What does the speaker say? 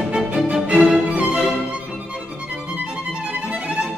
(no speech)